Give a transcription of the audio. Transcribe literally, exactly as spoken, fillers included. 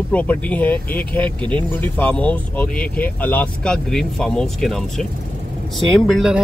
Property है, एक है green beauty farm house और एक है Alaska green farm house के नाम से। सेम बिल्डर है।